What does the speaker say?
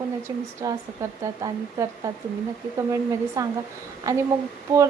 कोणाचे मिस्टर असं करतात आणि करतात, तुम्ही नक्की कमेंटमध्ये सांगा. आणि मग पोर.